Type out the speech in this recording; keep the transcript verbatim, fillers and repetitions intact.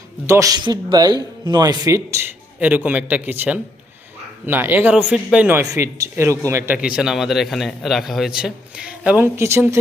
দশ feet by নয় fit এরকম একটা কিচেন, না এগারো ফিট বাই নয় ফিট এরকম একটা কিচেন আমাদের এখানে রাখা হয়েছে। এবং কিচেন থেকে।